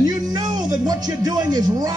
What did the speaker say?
You know that what you're doing is right.